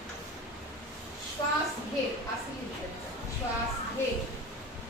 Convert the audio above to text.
श्वास घे असं लिहिलं. श्वास घे.